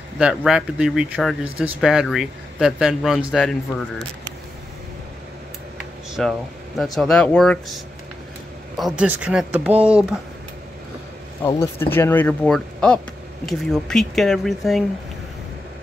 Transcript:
That rapidly recharges this battery that then runs that inverter. So that's how that works. I'll disconnect the bulb. I'll lift the generator board up, give you a peek at everything.